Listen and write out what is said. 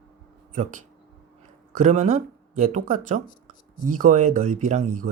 이렇게. 그러면은 얘 똑같죠? 이거의 넓이랑 이거의